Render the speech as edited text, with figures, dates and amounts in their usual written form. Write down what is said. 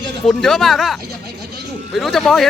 ฝุ่นเยอะมากอะ ไม่รู้จะมองเห็น